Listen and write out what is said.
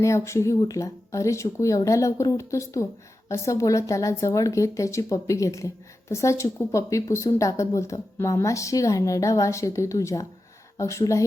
अक्षूही उठला. "अरे चिकू, एवढ्या लवकर उठतोस तू?" असं बोलत त्याला जवळ घेत त्याची पप्पी घेतली. तसा चिकू पप्पी पुसून टाकत बोलतो, "मामा, शी, घाणेरडा वास येतोय तुझ्या." अक्षूलाही.